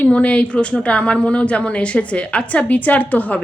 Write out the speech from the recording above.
মনে এই প্রশ্নটা আমার মনেও যেমন এসেছে, আচ্ছা বিচার তো হবে।